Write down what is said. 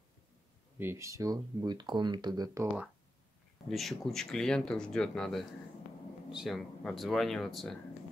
И все, будет комната готова. Еще куча клиентов ждет, надо всем отзваниваться.